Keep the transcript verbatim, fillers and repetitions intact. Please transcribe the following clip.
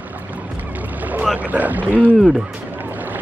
Look at that dude.